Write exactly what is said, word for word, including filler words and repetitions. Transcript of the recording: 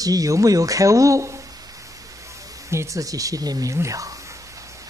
己有没有开悟，你自己心里明了。